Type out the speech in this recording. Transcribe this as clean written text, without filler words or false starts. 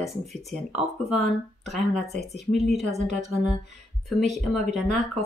Desinfizieren, aufbewahren. 360 Milliliter sind da drin. Für mich immer wieder Nachkauf.